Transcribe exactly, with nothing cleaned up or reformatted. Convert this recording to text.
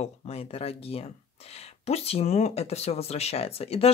Мои дорогие. Пусть ему это все возвращается. И даже